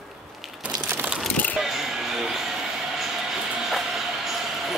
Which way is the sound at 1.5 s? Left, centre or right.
Centre.